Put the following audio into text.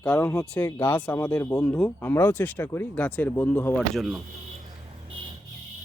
কারণ হচ্ছে গাছ আমাদের বন্ধু, আমরাও চেষ্টা করি গাছের বন্ধু হওয়ার জন্য।